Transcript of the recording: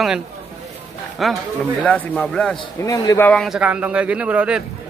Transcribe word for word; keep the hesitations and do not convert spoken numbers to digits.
Hah? enam belas, lima belas. Ini yang beli bawang sekantong kayak gini bro, Dit.